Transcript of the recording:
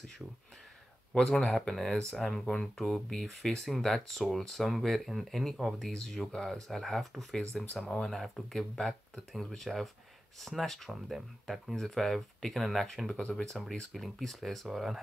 Issue. What's going to happen is I'm going to be facing that soul somewhere in any of these yugas. I'll have to face them somehow, and I have to give back the things which I have snatched from them. That means if I have taken an action because of which somebody is feeling peaceless or unhappy,